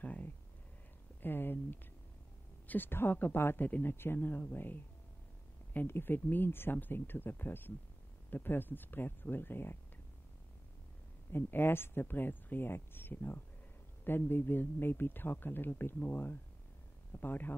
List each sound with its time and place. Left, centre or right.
0.0 s speech: left
11.3 s speech: left